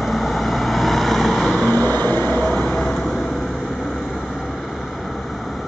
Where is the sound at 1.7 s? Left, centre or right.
Left.